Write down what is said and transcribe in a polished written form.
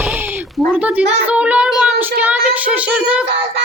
Burada dinozorlar varmış. Geldik, şaşırdık.